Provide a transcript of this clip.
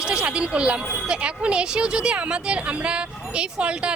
স্বাধীন করলাম, তো এখন এসেও যদি আমরা এই ফলটা